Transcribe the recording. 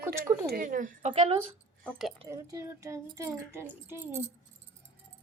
కుచ్చుకుంటుంది. Okay loose. Okay.